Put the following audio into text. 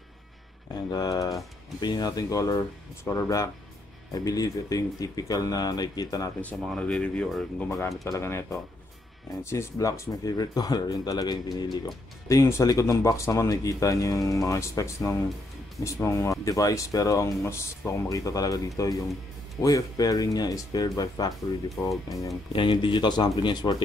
And ang pinili natin color is color black. I believe ito yung typical na nakikita natin sa mga nagre-review or gumagamit talaga nito. And since black is my favorite color, yun talaga yung pinili ko. Ito yung sa likod ng box naman, makikita niyo yung mga specs ng mismong device. Pero ang mas gusto kong makita talaga dito, yung way of pairing niya is paired by factory default. Ayan. Yan yung digital sampling niya is 40.